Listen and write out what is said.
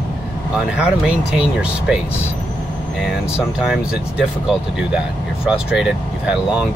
On how to maintain your space. And sometimes it's difficult to do that. You're frustrated, you've had a long